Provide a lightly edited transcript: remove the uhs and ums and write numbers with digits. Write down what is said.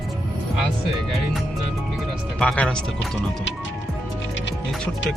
আছে, গাড়ি না ঢুকলে কি রাস্তা পাকা রাস্তা করতো না তো, এই ছোট্ট।